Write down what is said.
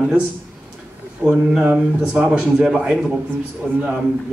Ist. Und das war aber schon sehr beeindruckend. Und